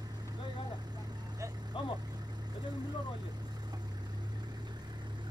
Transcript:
Shomo. Ejoki miloto oleng.